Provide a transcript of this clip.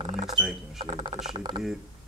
The mixtape and shit. The shit did.